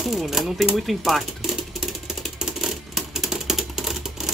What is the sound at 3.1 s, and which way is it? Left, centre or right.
Typewriter, centre.